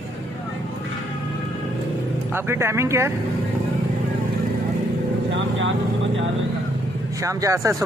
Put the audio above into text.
आपकी टाइमिंग क्या है? शाम 4 से सुबह 4 बजे तक। शाम 4 से।